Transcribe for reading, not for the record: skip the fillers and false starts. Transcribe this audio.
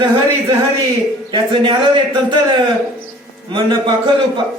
जहरी जहरी त्याचं न्यारं रे तंतर, मन पाखरू.